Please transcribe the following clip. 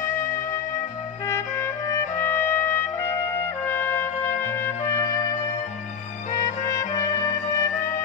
(no speech)